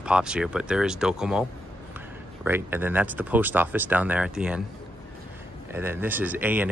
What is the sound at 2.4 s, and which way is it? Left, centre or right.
Speech, centre.